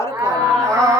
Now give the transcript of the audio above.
కాలు.